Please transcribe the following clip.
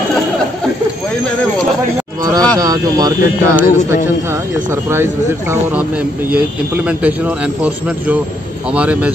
वही मैंने बोला। हमारा का जो मार्केट का इंस्पेक्शन था, ये सरप्राइज विजिट था और हमने ये इम्प्लीमेंटेशन और एनफोर्समेंट जो हमारे।